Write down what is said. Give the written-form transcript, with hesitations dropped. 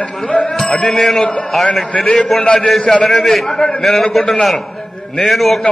అది నేను ఆయనకు తెలియకుండా చేశాడనేది నేను అనుకుంటున్నాను. నేను ఒక